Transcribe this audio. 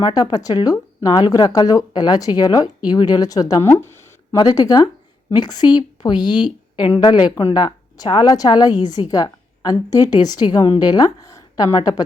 టమాటా పచ్చళ్ళు 4 రకాలు ఎలా చేయాలో ఈ వీడియోలో చూద్దాము. మొదటిగా మిక్సీ, పొయ్యి, ఎండ లేకుండా చాలా చాలా ఈజీగా అంతే టేస్టీగా ఉండేలా టమాటా.